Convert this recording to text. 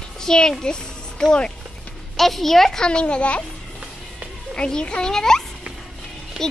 Here in this store. If you're coming with us, are you coming with us? You